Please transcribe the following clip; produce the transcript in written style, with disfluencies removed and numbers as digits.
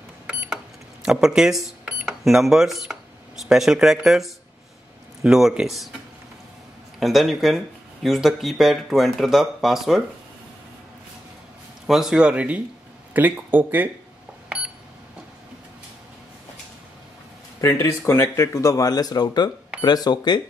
Uppercase, numbers, special characters, lowercase. And then you can use the keypad to enter the password. Once you are ready, click OK. Printer is connected to the wireless router. Press OK.